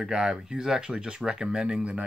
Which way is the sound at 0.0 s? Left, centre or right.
Centre.